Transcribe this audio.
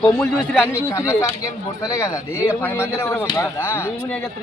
కొమ్ములు చూసి అన్ని చూసి. బొట్టలే కదా అది, 10 మందిలో వచ్చింది కదా. మేము.